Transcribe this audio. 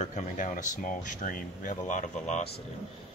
Coming down a small stream, we have a lot of velocity.